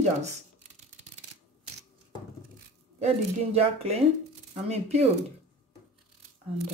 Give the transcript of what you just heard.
Gingers. Get the ginger clean, I mean peeled, and